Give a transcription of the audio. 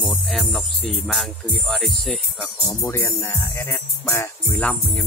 Một em lọc xì mang thương hiệu ADC và có model là SS315 anh em.